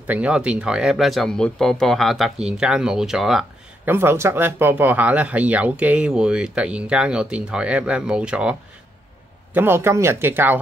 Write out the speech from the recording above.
定咗個電台 app 咧，就唔會播播下突然間冇咗啦。咁否則咧，播播下咧係有機會突然間個電台 app 咧冇咗。咁我今日嘅教學。